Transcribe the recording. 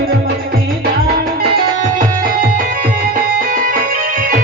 મગની દાળ.